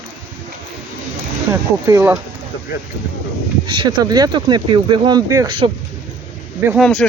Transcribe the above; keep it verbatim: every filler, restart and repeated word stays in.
Я купила. Таблетки не пив. Ще таблеток не пив, бігом біг, щоб бігом же.